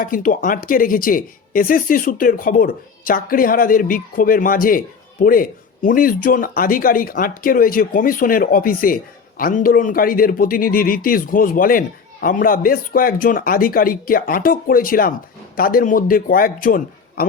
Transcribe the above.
কিন্তু আটকে রেখেছে। এসএসসি সূত্রের খবর, চাকরিহারাদের বিক্ষোভের মাঝে পড়ে 19 জন আধিকারিক আটকে রয়েছে কমিশনের অফিসে। আন্দোলনকারীদের প্রতিনিধি রীতিশ ঘোষ বলেন, আমরা বেশ কয়েকজন আধিকারিককে আটক করেছিলাম, তাদের মধ্যে কয়েকজন।